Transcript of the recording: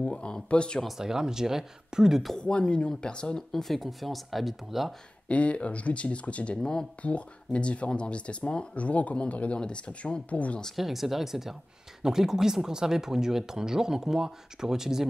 Ou un post sur Instagram, je dirais plus de 3 millions de personnes ont fait confiance à Bitpanda et je l'utilise quotidiennement pour mes différents investissements. Je vous recommande de regarder dans la description pour vous inscrire, etc., etc. Donc les cookies sont conservés pour une durée de 30 jours. Donc moi, je peux réutiliser